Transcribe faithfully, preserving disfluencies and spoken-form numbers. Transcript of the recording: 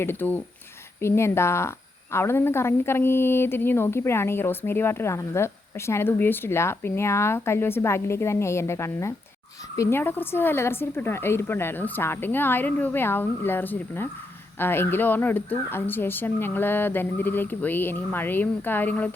എടുത്തു. പിന്നെ എന്താ, അവിടെ നിന്ന് കറങ്ങി കറങ്ങി തിരിഞ്ഞ് നോക്കിയപ്പോഴാണ് ഈ റോസ്മേരി വാട്ടർ കാണുന്നത്. പക്ഷെ ഞാനത് ഉപയോഗിച്ചിട്ടില്ല. പിന്നെ ആ കല്ല് വെച്ച് ബാഗിലേക്ക് തന്നെയായി എന്റെ കണ്ണ്. പിന്നെ അവിടെ കുറച്ച് ലെതർ ചെരുപ്പ് ഇരിപ്പുണ്ടായിരുന്നു. സ്റ്റാർട്ടിങ് ആയിരം രൂപയാവും ലെതർ ചെരുപ്പിന്. എങ്കിലും ഒരെണ്ണം എടുത്തു. അതിന് ശേഷം ഞങ്ങൾ ധന്വന്തരിയിലേക്ക് പോയി. എനിക്ക് മഴയും കാര്യങ്ങളൊക്കെ.